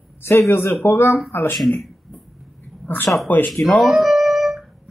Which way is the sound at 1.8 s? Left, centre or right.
Centre.